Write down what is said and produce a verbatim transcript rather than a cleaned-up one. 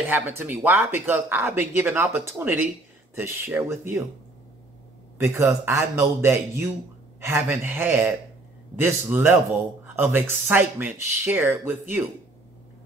Happened to me. Why? Because I've been given opportunity to share with you. Because I know that you haven't had this level of excitement shared with you.